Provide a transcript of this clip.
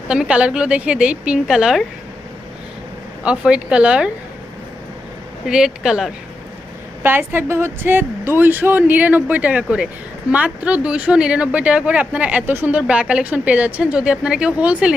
তো আমি কালারগুলো দেখিয়ে দিই। Pink colour, off white colour, red colour. Price থাকবে হচ্ছে 299 টাকা করে, মাত্র 299 টাকা করে আপনারা এত সুন্দর ব্রা কালেকশন পেয়ে যাচ্ছেন। যদি আপনারা কেউ হোলসেল।